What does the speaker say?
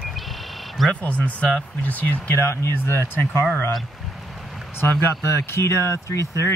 Riffles and stuff, we just get out and use the Tenkara rod. So I've got the Keita 330.